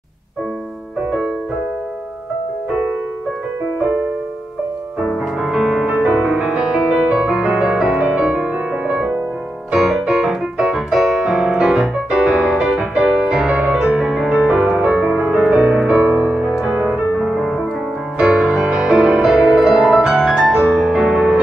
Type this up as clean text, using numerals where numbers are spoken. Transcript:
(no speech)